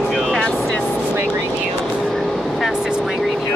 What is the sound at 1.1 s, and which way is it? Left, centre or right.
Vehicle, right.